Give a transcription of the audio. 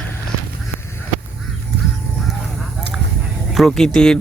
প্রকৃতির।